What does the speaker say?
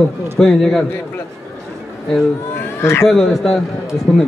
Pueden llegar. El pueblo está disponible.